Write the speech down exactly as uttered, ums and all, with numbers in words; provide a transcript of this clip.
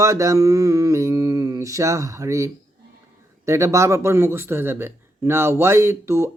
মিন শাহরি। তো এটা বারবার পরে মুখস্থ হয়ে যাবে। না ওয়াইতু।